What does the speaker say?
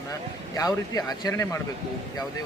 ಯಾವ ರೀತಿ ಆಚರಣೆ ಮಾಡಬೇಕು, ಯಾವುದೇ.